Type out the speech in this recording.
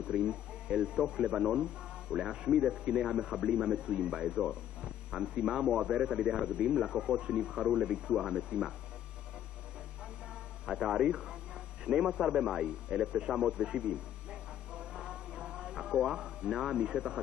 אל תוך לבנון ולהשמיד את קיני המחבלים המצויים באזור. המשימה מועברת על ידי המפקדים לכוחות שנבחרו לביצוע המשימה. התאריך 12 במאי 1970. הכוח נע משטח.